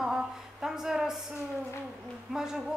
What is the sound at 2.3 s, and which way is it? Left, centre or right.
Speech, centre.